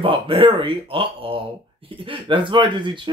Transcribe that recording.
About Mary. Uh-oh. That's right, Disney.